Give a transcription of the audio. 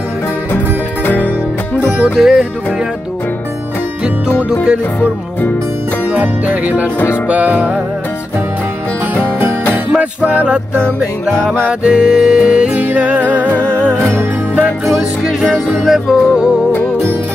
Do poder do Criador, de tudo que Ele formou na terra e lá no espaço. Mas fala também da madeira, da cruz que Jesus levou.